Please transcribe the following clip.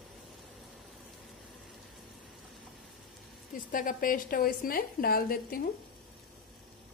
पिस्ता का पेस्ट है वो इसमें डाल देती हूँ।